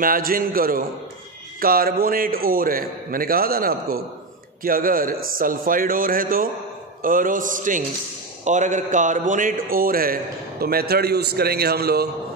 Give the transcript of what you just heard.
Imagine करो carbonate ओर है, मैंने कहा था ना आपको कि अगर सल्फाइड ओर है तो रोस्टिंग, और अगर कार्बोनेट ओर है तो मेथड यूज करेंगे हम लोग।